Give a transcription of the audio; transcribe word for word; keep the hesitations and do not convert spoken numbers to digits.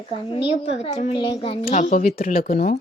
అన్నీ పవిత్రములే గాని అపవిత్రులకును.